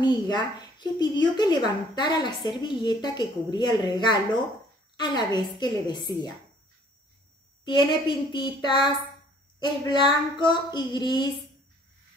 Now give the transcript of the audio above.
Amiga le pidió que levantara la servilleta que cubría el regalo a la vez que le decía: "Tiene pintitas, es blanco y gris".